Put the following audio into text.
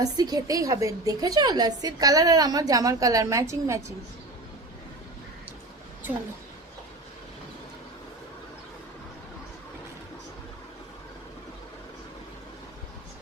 লস্যি খেতেই হবে। দেখেছো লস্যির কালার আর আমার জামার colour matching matching. চলো।